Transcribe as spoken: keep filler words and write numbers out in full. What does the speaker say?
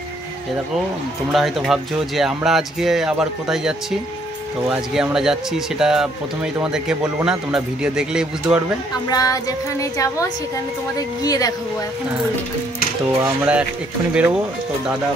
এ দেখো, তোমরা হয়তো ভাবছো যে আমরা আজকে আবার কোথায় যাচ্ছি। তো আজকে আমরা যাচ্ছি সেটা প্রথমেই তোমাদেরকে বলবো না, তোমরা ভিডিও দেখলেই বুঝতে পারবে। আমরা যেখানে যাব সেখানে তোমাদের গিয়ে দেখাবো, এখন বলবো না। তো আমরা এক্ষুনি বেরোবো। তো দাদা।